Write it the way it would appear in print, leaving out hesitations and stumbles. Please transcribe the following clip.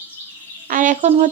আর এখন।